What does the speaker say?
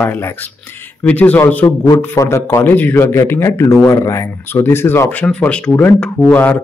lakhs, which is also good for the college if you are getting at lower rank. So this is option for student who are